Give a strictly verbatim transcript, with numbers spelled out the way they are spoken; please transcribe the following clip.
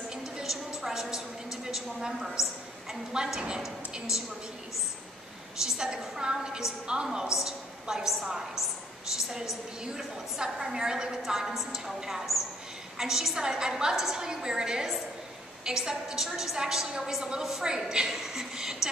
Individual treasures from individual members and blending it into a piece. She said the crown is almost life-size. She said it is beautiful. It's set primarily with diamonds and topaz. And she said, I'd love to tell you where it is, except the church is actually always a little afraid to